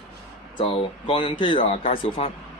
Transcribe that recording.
就鋼印機啊，介紹翻。